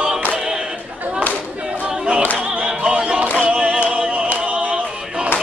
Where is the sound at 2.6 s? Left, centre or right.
Right.